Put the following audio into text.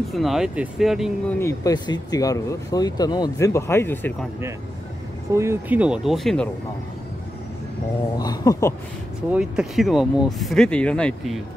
つうのはあえてステアリングにいっぱいスイッチがある、そういったのを全部排除してる感じね。そういう機能はどうしてんだろうな。そういった機能はもう全ていらないっていう。